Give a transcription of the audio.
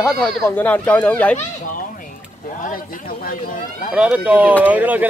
Hết thôi chứ còn chỗ nào chơi nữa không vậy? Đó, trời ơi, cái.